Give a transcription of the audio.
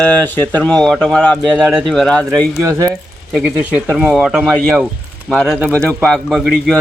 ખેતરમાં ઓટો મારા 2 દાડાથી વરાદ રહી ગયો છે, તે કીધું ખેતરમાં ઓટો મારી આવું. મારે તો બધો પાક બગડી ગયો.